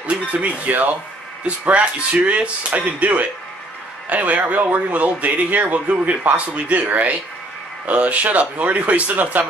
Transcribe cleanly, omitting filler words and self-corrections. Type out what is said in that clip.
Leave it to me, Kyo. This brat, you serious? I can do it. Anyway, aren't we all working with old data here? What good could it possibly do, right? Shut up. You've already wasted enough time.